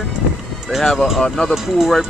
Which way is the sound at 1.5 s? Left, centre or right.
Centre.